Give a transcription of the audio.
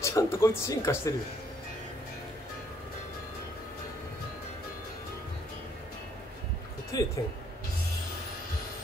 ちゃんとこいつ進化してるよ。固定点。